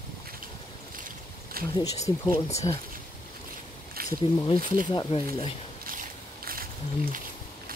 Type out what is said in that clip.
I think it's just important to be mindful of that, really.